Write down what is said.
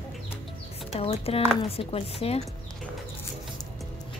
Esta otra, no sé cuál sea.